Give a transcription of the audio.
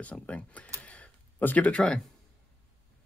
Something. Let's give it a try.